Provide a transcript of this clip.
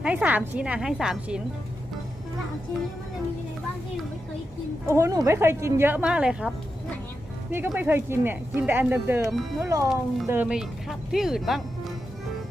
ให้สามชิ้นอ่ะให้สามชิ้น สามชิ้นนี้มันจะมีอะไรบ้างที่หนูไม่เคยกิน โอ้โหหนูไม่เคยกินเยอะมากเลยครับ ไหนอะ นี่ก็ไม่เคยกินเนี่ย กินแต่อันเดิมๆแล้วลองเดินไปอีกครับที่อื่นบ้าง